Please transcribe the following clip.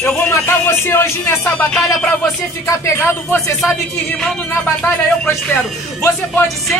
Eu vou matar você hoje nessa batalha pra você ficar pegado. Você sabe que rimando na batalha eu prospero. Você pode ser